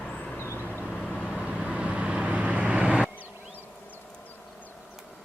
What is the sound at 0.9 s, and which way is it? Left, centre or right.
Vehicle, centre.